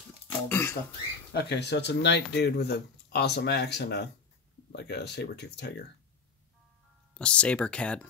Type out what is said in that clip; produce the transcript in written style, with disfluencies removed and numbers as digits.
All this stuff. Okay, so it's a knight dude with an awesome axe and a saber-toothed tiger. A saber cat.